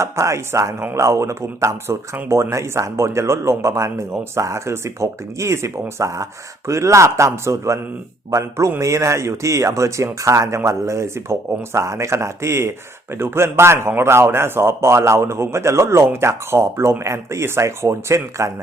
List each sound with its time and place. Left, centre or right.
0.0 s a man's voice: right